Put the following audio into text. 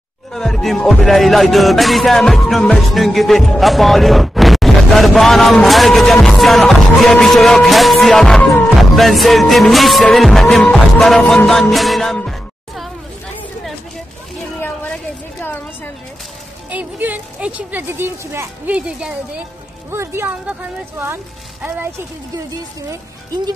Verdim o bir Leyla'ydı, ben ise Mecnun Mecnun gibi hep ağlıyorum. Pervanam her gece isyan, aşk diye bir şey yok, hepsi yalan. Hep ben sevdim hiç sevilmedim, aşk tarafından yenilen ben. Salam dostlar, sizinlə bugün 20 yanvara gələcək, yanıma səndir. Bugün ekiple dediğim kimi video geldi. Burada yanında Hamet var. Əvvəl çəkildi gördüyünüz kimi. İndi.